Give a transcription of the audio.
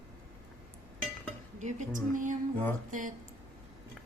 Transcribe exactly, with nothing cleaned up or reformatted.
Give it to me, I'm Yeah. worth it.